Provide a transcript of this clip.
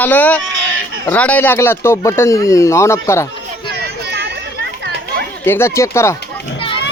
आलं, रडायला लागला तो. Button on off करा, एकदा चेक करा.